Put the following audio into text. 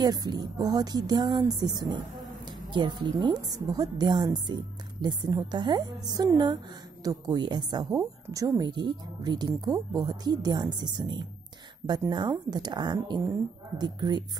Carefully, बहुत ही ध्यान से सुने। केयरफुली मीन्स बहुत ध्यान से, लिसन होता है सुनना, तो कोई ऐसा हो जो मेरी रीडिंग को बहुत ही ध्यान से सुने। But now that I am in the